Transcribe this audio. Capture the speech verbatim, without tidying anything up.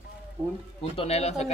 Punto Nelo.